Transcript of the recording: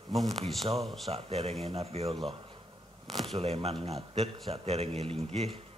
Mung bisa saderenge Nabi Allah Sulaiman ngadeg, saderenge linggih.